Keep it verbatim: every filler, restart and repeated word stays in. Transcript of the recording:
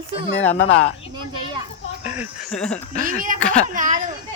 నేను అన్ననా? నేను చెయ్య, నీ మీద కోపం కాదు.